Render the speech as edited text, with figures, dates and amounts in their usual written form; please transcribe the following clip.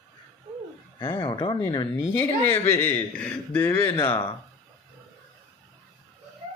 হ্যাঁ, ওটাও নিয়ে নেবে, নিয়ে নেবে, দেবে না।